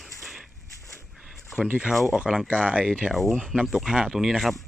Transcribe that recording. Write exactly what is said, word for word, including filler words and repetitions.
คนที่เขาออกกำลังกายแถวน้ำตกห้าตรงนี้นะครับ